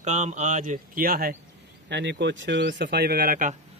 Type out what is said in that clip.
काम आज किया है, यानी कुछ सफाई वगैरह का।